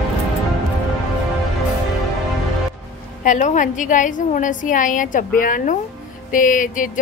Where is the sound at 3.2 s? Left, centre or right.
Left.